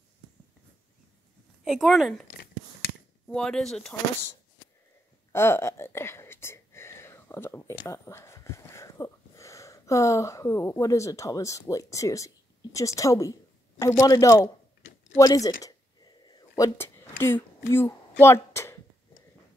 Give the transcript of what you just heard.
Hey, Gordon. What is it, Thomas? Hold on, wait, what is it, Thomas? Like, seriously, just tell me. I want to know. What is it? What do you want?